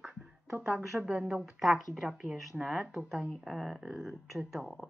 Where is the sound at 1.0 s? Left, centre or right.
Centre.